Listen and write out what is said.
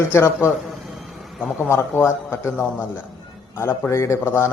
ചിറപ്പ് നമുക്ക് മറക്കുവാൻ പറ്റുന്ന ഒന്നല്ല. ആലപ്പുഴയുടെ പ്രധാന